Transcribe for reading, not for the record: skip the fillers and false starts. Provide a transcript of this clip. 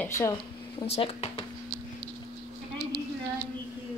So, one sec.